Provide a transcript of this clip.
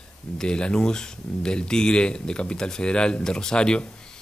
De Lanús, del Tigre, de Capital Federal, de Rosario.